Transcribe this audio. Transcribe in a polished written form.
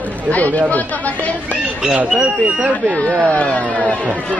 Itu lihat tuh. Ayo foto, Pak, selfie. Ya, selfie, selfie. Ya.